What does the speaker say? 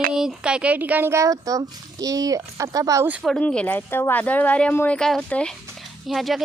आणि काही काही ठिकाणी काय होतं की आता पाऊस पडून गेला आहे, तर वादळ वाऱ्यामुळे काय होतं आहे, ह्या ज्या काही.